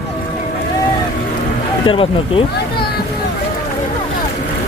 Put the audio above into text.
विचार बसणार तू.